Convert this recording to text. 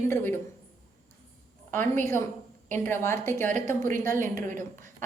நின்றுவிடும். ஆன்மீகம் என்ற வார்த்தைக்கு அர்த்தம் புரிந்தால் நின்றுவிடும்.